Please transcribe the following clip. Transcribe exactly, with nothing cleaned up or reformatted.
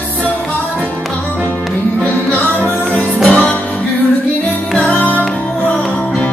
So hard to come when your number is one. You're looking at number one.